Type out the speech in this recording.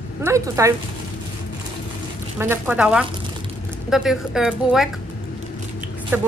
No i tutaj będę wkładała do tych bułek z cebulą.